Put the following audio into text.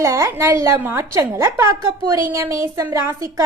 நல்ல மாற்றங்களை பார்க்க போறீங்க மேசம் ராசிக்காரர்களே.